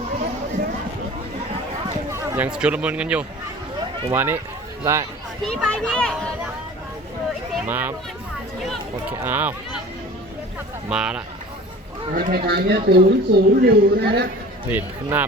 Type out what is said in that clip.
ยังชุลมุนกันอยู่ จังหวะนี้ได้ พี่ไปพี่ มา โอเคอ้าว มาละ การแข่งขันเนี่ย0-0อยู่นะครับ ลีดขึ้นหน้า